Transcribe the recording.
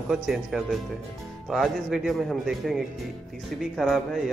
को चेंज कर देते हैं। तो आज इस वीडियो में हम देखेंगे कि पीसीबी ख़राब है।